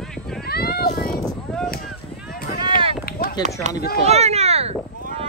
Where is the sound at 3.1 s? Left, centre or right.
Left.